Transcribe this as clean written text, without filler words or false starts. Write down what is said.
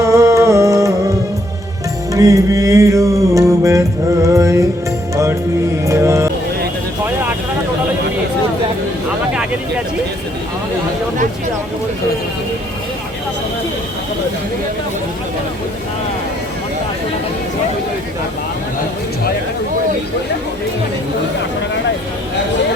নিবিড় ব্যথায় ফাটিয়া। 6,800 টাকা টোটাল হয়েছে। আমাকে আগের দিন গেছি, আমাকে আমি যখন বলছি, আমাকে বলছে না, আমার তো 800 টাকা নিয়েছে, 6,000 টাকার উপরে বিল করলে 800 টাকাটা।